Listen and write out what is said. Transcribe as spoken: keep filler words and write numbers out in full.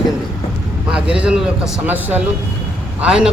జరిగింది. మా గిరిజనుల యొక్క సమస్యలు ఆయన.